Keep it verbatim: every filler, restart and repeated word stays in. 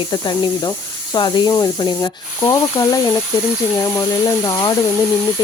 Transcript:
லைட்டாக தண்ணி விடும். ஸோ அதையும் இது பண்ணிடுங்க. கோவக்காயெலாம் எனக்கு தெரிஞ்சுங்க, முதல்லலாம் இந்த ஆடு வந்து நின்றுட்டே.